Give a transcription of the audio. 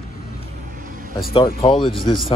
I start college this time.